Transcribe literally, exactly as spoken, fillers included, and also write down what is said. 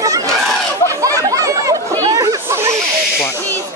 Please.